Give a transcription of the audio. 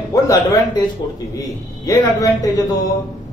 ಒಂದು ಅಡ್ವಾಂಟೇಜ್ ಕೊಡ್ತೀವಿ. ಏನ್ ಅಡ್ವಾಂಟೇಜ್ ಅದು?